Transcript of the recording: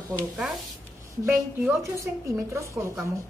Colocar 28 centímetros, colocamos